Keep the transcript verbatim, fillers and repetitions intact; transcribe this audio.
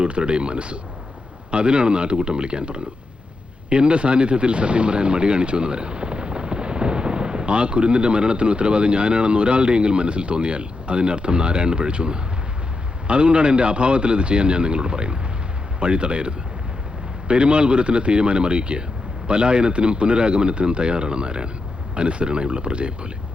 ഓരോരുത്തരുടെയും മനസ്സ്. അതിനാണ് നാട്ടുകൂട്ടം വിളിക്കാൻ പറഞ്ഞത്. എന്റെ സാന്നിധ്യത്തിൽ സത്യം പറയാൻ മടി കാണിച്ചു എന്ന് വരാം. ആ കുരുന്നിന്റെ മരണത്തിന് ഉത്തരവാദി ഞാനാണെന്ന് ഒരാളുടെയെങ്കിലും മനസ്സിൽ തോന്നിയാൽ അതിന്റെ അർത്ഥം നാരായണന് പഴിച്ചു എന്നാ. അതുകൊണ്ടാണ് എന്റെ അഭാവത്തിൽ ഇത് ചെയ്യാൻ ഞാൻ നിങ്ങളോട് പറയുന്നത്. വഴി തടയരുത്. പെരുമാൾപുരത്തിന്റെ തീരുമാനം അറിയിക്കുക. പലായനത്തിനും പുനരാഗമനത്തിനും തയ്യാറാണ് നാരായണൻ, അനുസരണയുള്ള പ്രജയെപ്പോലെ.